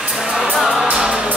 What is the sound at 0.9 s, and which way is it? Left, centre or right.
Music, centre.